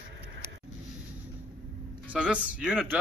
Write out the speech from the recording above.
So this unit